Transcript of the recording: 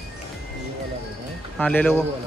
हाँ ले लो वो।